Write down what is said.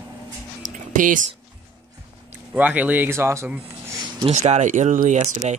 Peace. Rocket League is awesome. Just got it literally yesterday.